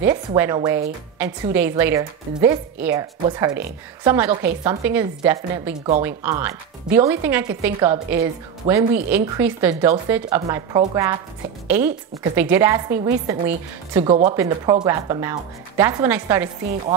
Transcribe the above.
This went away, and 2 days later, this ear was hurting. So I'm like, okay, something is definitely going on. The only thing I could think of is when we increased the dosage of my Prograf to 8, because they did ask me recently to go up in the Prograf amount, that's when I started seeing all